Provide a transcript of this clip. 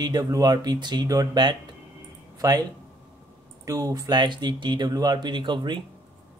TWRP3.bat file to flash the TWRP recovery.